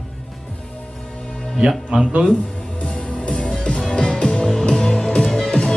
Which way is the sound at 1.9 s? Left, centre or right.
Right.